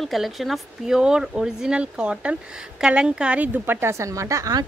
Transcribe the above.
Collection of pure original cotton Kalamkari dupattas అనమాట. ఆ.